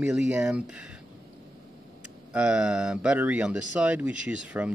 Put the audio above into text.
Milliamp battery on the side, which is from